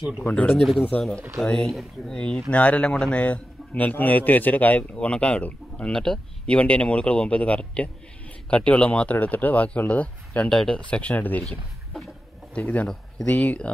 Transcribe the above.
കൊണ്ടുവിടുന്നത്. ഇടഞ്ഞെടുക്കുന്ന സാധനമാണ്. ഈ നാരെല്ലാം കൊണ്ട് നിലത്ത് നിരത്തി വെച്ചിട്ട് കായ ഉണക്കാൻ ഇടും. എന്നിട്ട് ഈ വണ്ടി അതിന്റെ മുകളിൽ കൂടെ പോകുമ്പോൾ ഇത് കറക്റ്റ് കട്ടിയുള്ളത് മാത്രം എടുത്തിട്ട് ബാക്കിയുള്ളത് രണ്ടായിട്ട് സെക്ഷനായിട്ട് തിരിക്കും. ഇത് കണ്ടോ, ഇത് ഈ.